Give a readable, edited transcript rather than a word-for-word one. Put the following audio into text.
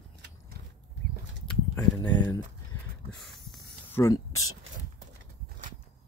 And then the front.